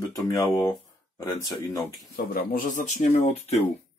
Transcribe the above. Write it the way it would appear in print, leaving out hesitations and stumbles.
To miało ręce i nogi. Dobra, może zaczniemy od tyłu.